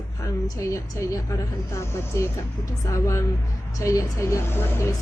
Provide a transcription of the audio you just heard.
Jaya jaya arahantā paccekabuddhasāvaṃ, jaya jaya